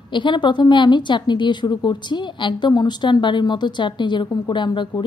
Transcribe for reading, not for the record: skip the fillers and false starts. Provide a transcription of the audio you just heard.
এখানে প্রথমে আমি চাটনি দিয়ে শুরু করছি। একদম অনুষ্ঠান বাড়ির মতো চাটনি যেরকম করে আমরা করি।